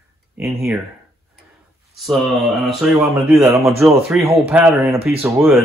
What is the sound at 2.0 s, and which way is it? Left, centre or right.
Speech, centre.